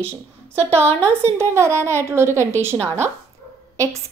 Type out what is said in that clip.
So Turner syndrome വരാനായിട്ടുള്ളൊരു കണ്ടീഷനാണ് X.